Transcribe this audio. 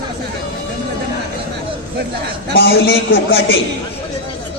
Mauli Kokate.